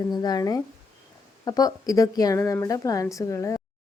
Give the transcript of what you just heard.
വരുന്നതാണ്. അപ്പോൾ ഇതൊക്കെയാണ് നമ്മുടെ പ്ലാന്റ്സുകൾ.